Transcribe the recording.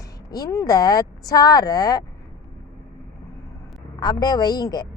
இந்த சாறை அப்படியே வையுங்க.